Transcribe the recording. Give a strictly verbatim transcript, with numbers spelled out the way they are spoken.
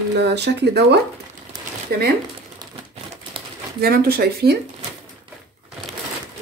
الشكل دوت، تمام، زي ما أنتم شايفين.